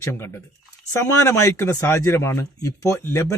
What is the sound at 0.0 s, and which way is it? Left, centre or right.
A man's voice, centre.